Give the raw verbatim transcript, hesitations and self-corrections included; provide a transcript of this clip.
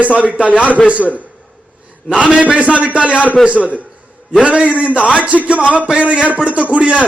பேசாவிட்டால் யார் பேசுவது? நாமே பேசாவிட்டால் யார் பேசுவது? எனவே இது இந்த ஆட்சிக்கும் அவப்பெயரை ஏற்படுத்தக்கூடிய.